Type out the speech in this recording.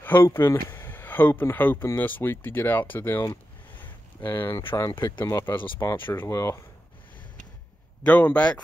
Hoping, hoping, hoping this week to get out to them and try and pick them up as a sponsor as well. Going back